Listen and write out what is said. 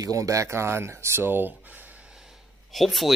Going back on, so hopefully.